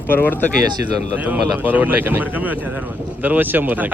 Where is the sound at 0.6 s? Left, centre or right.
Centre.